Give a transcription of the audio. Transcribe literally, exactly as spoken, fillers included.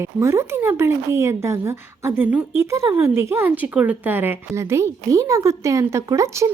ಮರುದಿನ ಬೆಳಗ್ಗೆ ಎದ್ದಾಗ ಅದನ್ನು ಇತರರೊಂದಿಗೆ ಹಂಚಿಕೊಳ್ಳುತ್ತಾರೆ. ಅಲ್ಲದೆ ಏನಾಗುತ್ತೆ ಅಂತ ಕೂಡ ಚಿಂತೆ.